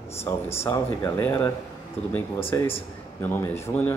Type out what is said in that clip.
Salve, salve galera, tudo bem com vocês? Meu nome é Júnior.